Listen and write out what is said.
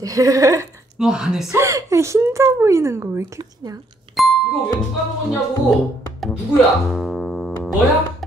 너 안 했어? 흰자 보이는 거 왜 이렇게 웃기냐? 이거 왜 누가 먹었냐고! 누구야? 너야?